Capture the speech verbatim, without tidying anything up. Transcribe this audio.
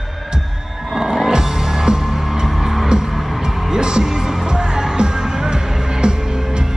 Oh. Yeah, she's a flatliner.